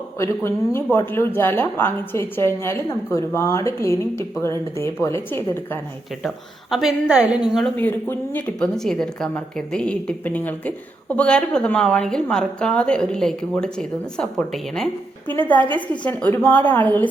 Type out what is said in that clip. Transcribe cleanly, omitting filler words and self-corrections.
ഒരു കുഞ്ഞു ബോട്ടിൽ ഉജാല വാങ്ങിച്ച് വെച്ച് കഴിഞ്ഞാൽ നമുക്ക് ഒരുപാട് ക്ലീനിങ് ടിപ്പുകളുണ്ട് ഇതേപോലെ ചെയ്തെടുക്കാനായിട്ട് കേട്ടോ. അപ്പോൾ എന്തായാലും നിങ്ങളും ഈ ഒരു കുഞ്ഞു ടിപ്പൊന്ന് ചെയ്തെടുക്കാൻ മറക്കരുത്. ഈ ടിപ്പ് നിങ്ങൾക്ക് ഉപകാരപ്രദമാവാണെങ്കിൽ മറക്കാതെ ഒരു ലൈക്കും കൂടെ ചെയ്തൊന്ന് സപ്പോർട്ട് ചെയ്യണേ. പിന്നെ ദാരിയസ് കിച്ചൺ ഒരുപാട് ആളുകൾ